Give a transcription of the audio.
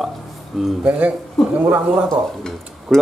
Ben sing murah-murah to.